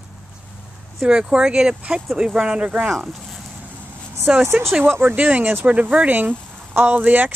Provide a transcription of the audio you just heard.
through a corrugated pipe that we've run underground. So essentially what we're doing is we're diverting all the